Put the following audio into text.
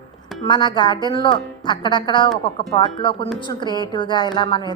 మన గార్డెన్లో అక్కడక్కడ ఒక్కొక్క పాట్లో కొంచెం క్రియేటివ్గా ఇలా మనం.